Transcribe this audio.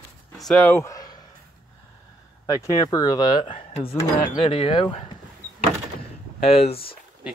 So, that camper that is in that video has the